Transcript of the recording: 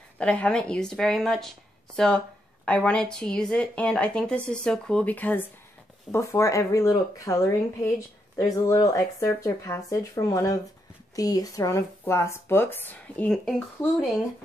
that I haven't used very much, so I wanted to use it. And I think this is so cool because before every little coloring page, there's a little excerpt or passage from one of the Throne of Glass books, including